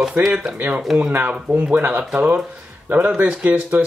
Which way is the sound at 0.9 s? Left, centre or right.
Centre.